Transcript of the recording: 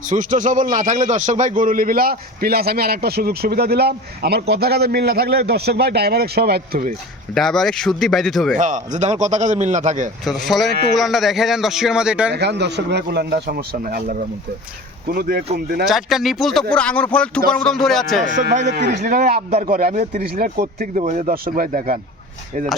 সুস্থ সবল না থাকলে দর্শক ভাই গরু লিবিলা। প্লাস আমি আর একটা সুযোগ সুবিধা দিলাম, আমার কথা কাজে মিল না থাকলে দর্শক ভাই ড্রাইভারের সব বাইতে হবে। ড্রাইভারের শুদ্ধি বাধিত হবে। হ্যাঁ, যদি আমার কথা কাজে মিল না থাকে। তো চলেন একটু উলানটা দেখে যান দর্শকের মাঝে এটা। দেখান দর্শক ভাই, কুলান্ডা সমস্যা নাই, আল্লাহর রহমতে কোনো দিয়ে কমতি নাই। চারটা নিপুল তো পুরো আঙুর ফলের থুপার মতন ধরে আছে। দর্শক ভাই যে 30 লিটারের আবদার করে, আমি 30 লিটার কোত্থেকে দেবো? এই যে দর্শক ভাই দেখান, এই যে।